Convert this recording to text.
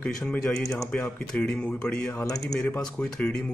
Location में जाइए जहाँ पे आपकी 3D movie पड़ी है। हालांकि मेरे पास कोई 3D